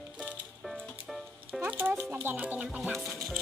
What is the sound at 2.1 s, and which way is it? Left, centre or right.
Music, right.